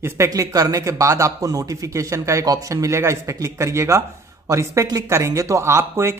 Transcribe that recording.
इस पे क्लिक करने के बाद आपको नोटिफिकेशन का एक ऑप्शन मिलेगा, इस पे क्लिक करिएगा और इस पे क्लिक करेंगे तो आपको एक